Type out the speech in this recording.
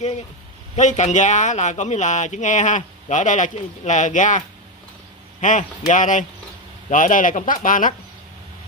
Cái cần ga là cũng như là chữ E ha. Rồi ở đây là ga ha, ga đây. Rồi ở đây là công tắc ba nấc.